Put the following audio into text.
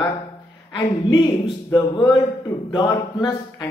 And leaves the world to darkness and